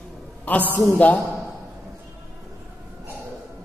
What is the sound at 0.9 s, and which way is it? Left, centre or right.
Speech, left.